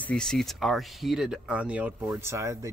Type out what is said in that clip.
These seats are heated on the outboard side. They